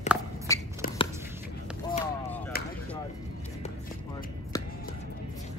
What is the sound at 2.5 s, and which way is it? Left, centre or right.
Chop, left.